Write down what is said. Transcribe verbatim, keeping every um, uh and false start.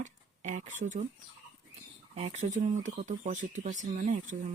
একশো জন, একশো জনের মধ্যে কত? পঁয়ষট্টি পার্সেন্ট মানে একশো জনের।